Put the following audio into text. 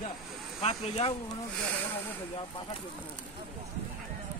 Patro ya.